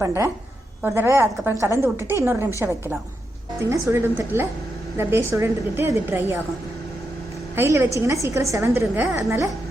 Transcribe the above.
பண்ணுறேன். ஒரு தடவை அதுக்கப்புறம் கலந்து விட்டுட்டு இன்னொரு நிமிஷம் வைக்கலாம். பார்த்திங்கன்னா சுழலும் தட்டில் அது அப்படியே சுழன்றுக்கிட்டு அது ட்ரை ஆகும். ஹையில் வச்சிங்கன்னா சீக்கிரம் செவந்துருங்க. அதனால்.